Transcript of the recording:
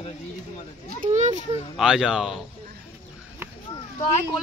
आ जाओ।